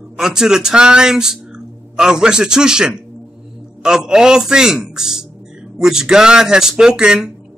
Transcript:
Unto the times of restitution of all things, which God has spoken.